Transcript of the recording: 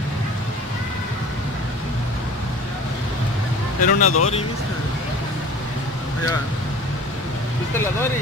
Era una Dory, ¿viste? Allá va. ¿Viste la Dory?